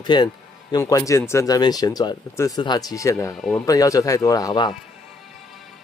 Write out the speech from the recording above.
片用关键帧在那边旋转，这是它极限了，我们不能要求太多了，好不好？